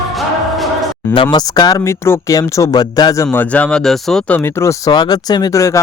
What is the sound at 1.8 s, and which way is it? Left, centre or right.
Speech, left.